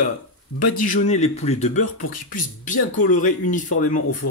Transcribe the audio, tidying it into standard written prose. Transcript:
Badigeonner les poulets de beurre pour qu'ils puissent bien colorer uniformément au four.